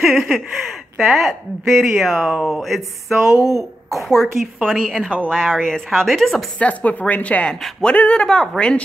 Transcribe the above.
That video, it's so quirky, funny, and hilarious how they're just obsessed with Rinchan. What is it about Rin?